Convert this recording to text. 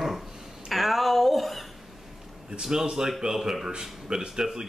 Ow. It smells like bell peppers, but it's definitely